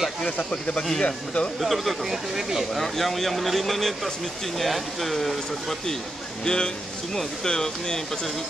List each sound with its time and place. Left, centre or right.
0.5 s speech: left
1.6 s speech: centre
2.8 s speech: centre